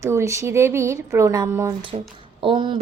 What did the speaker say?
তুলসী দেবীর প্রণাম মন্ত্র। ওং।